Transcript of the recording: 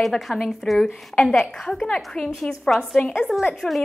Flavor coming through, and that coconut cream cheese frosting is literally